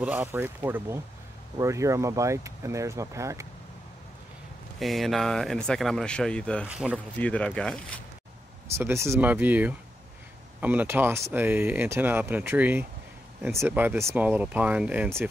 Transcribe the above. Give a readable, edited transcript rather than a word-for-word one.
To operate portable. Rode here on my bike, and there's my pack. And in a second I'm going to show you the wonderful view that I've got. So this is my view. I'm going to toss a antenna up in a tree and sit by this small little pond and see if